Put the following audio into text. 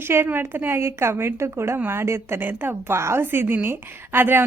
Share ಮಾಡ್ತಾನೆ, ಹಾಗೆ comment ಕೂಡ ಮಾಡಿರ್ತಾನೆ ಅಂತ ಭಾವಿಸಿದ್ದೀನಿ. ಆದರೆ.